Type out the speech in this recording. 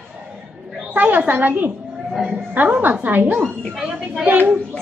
Sayo sa lagi. Tarong magsayo. Ting.